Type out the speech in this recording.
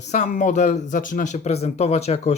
Sam model zaczyna się prezentować jakoś.